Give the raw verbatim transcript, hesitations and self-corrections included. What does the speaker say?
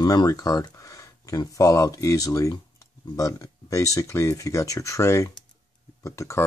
Memory card can fall out easily, but basically if you got your tray, put the card.